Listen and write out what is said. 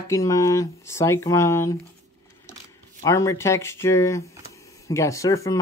Psychemon, Armor Texture. We got Surfing.